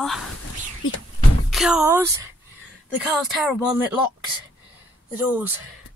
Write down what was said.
Because the car's terrible and it locks the doors.